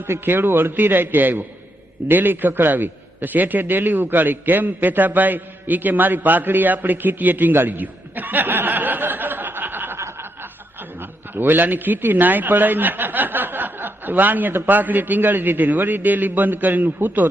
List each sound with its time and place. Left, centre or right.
0.0 s a man's voice: right
11.0 s a man's voice: right